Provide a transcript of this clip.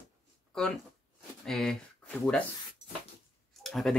con figuras. Acá.